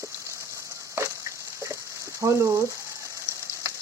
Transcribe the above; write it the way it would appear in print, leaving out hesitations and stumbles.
হলুদ।